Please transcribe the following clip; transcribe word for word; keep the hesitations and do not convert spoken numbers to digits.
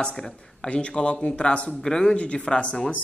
Bhaskara. A gente coloca um traço grande de fração assim.